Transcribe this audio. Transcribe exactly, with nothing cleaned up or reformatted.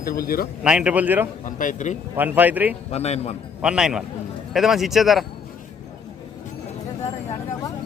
Triple zero Nine triple zero one five three one five three one nine one. One nine one. అయితే మంచి ఇచ్చేదారా?